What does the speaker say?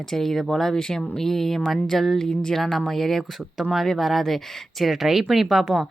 சரி, இது போல் விஷயம் மஞ்சள் இஞ்சிலாம் நம்ம ஏரியாவுக்கு சுத்தமாகவே வராது. சரி, ட்ரை பண்ணி பார்ப்போம்.